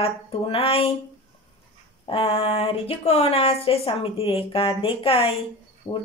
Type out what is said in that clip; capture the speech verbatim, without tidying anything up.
තුනයි, ඍජු කෝණාශ්‍රය සම්මිති රේඛා දෙකයි.